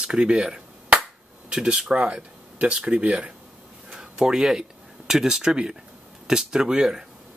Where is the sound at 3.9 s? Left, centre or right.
Centre.